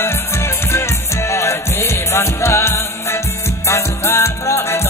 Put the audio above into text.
อ้อยที่บันทาง บันทางเพราะ